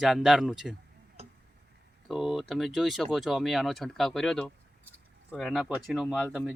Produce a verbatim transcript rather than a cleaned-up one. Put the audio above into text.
જાનદારનું છે. તો તમે જોઈ શકો છો, અમે આનો છંટકાવ કર્યો હતો, તો એના પછીનો માલ તમે.